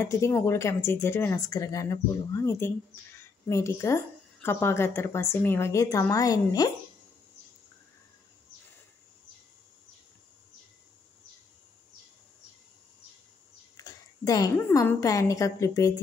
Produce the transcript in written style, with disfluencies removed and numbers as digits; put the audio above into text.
ඉතින් ඔයගොල්ලෝ කැමති විදිහට වෙනස් කරගන්න පුළුවන්. ඉතින් මේ ටික කපා ගත්තට පස්සේ මේ වගේ තමා එන්නේ. දැන් මම පෑන් එකක් ලිපේ.